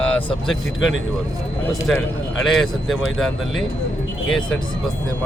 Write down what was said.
Subject ಇಟ್ಕೊಂಡಿದ್ದೀವಿ. ಅದು bus stand ಹಳೆಯ ಸಂತೆ ಮೈದಾನದಲ್ಲಿ KSRTC bus ನಿರ್ಮಾಣ.